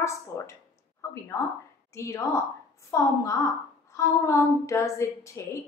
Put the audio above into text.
Passport ဟုတ်ပြီနော်။ဒီတော့ form က How long does it take?